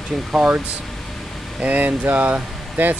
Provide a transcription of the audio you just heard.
Cards, and that's